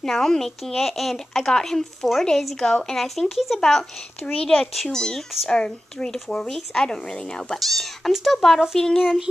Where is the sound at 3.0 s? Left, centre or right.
Centre.